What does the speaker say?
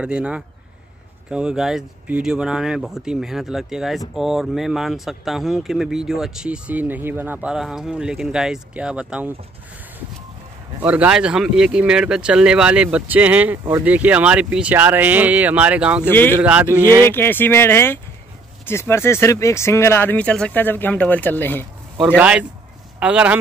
कर देना, क्योंकि गाइस वीडियो बनाने में बहुत ही मेहनत लगती है गाइस। और मैं मान सकता हूं कि मैं वीडियो अच्छी सी नहीं बना पा रहा हूं, लेकिन गाइस क्या बताऊं। और गाइस हम एक ही मेड़ पे चलने वाले बच्चे हैं और देखिए हमारे पीछे आ रहे हैं, ये हमारे गांव के बुजुर्ग आदमी हैं। ये एक ऐसी मेड़ है जिस पर से सिर्फ एक सिंगल आदमी चल सकता है, जबकि हम डबल चल रहे हैं। और गाइस अगर हम